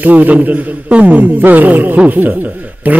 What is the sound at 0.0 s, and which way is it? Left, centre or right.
A man's voice, right.